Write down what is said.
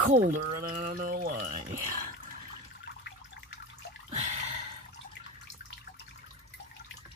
Colder, and I don't know why.